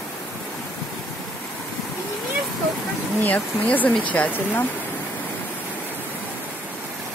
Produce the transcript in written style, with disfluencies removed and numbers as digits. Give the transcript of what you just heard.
Нет, мне замечательно.